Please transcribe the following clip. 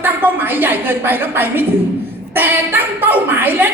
ตั้งเป้าหมายใหญ่เกินไปแล้วไปไม่ถึง แต่ตั้งเป้าหมายเล็ก